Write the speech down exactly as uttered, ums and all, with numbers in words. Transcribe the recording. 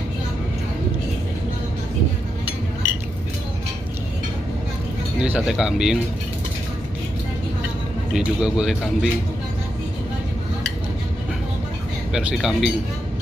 Ini sate kambing. Ini juga gulai kambing. Versi kambing.